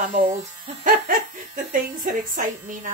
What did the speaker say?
I'm old. The things that excite me now.